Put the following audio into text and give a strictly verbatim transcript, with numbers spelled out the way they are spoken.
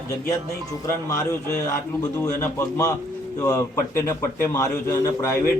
જગ્યા જ નહીં. છોકરાને માર્યો છે, આટલું બધું એના પગમાં અ, પટ્ટે ને પટ્ટે માર્યો છે અને પ્રાઇવેટ.